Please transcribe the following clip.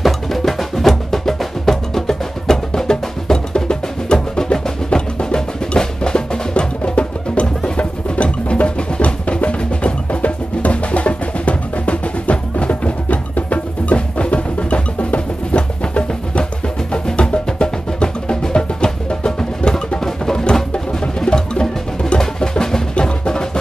(no speech)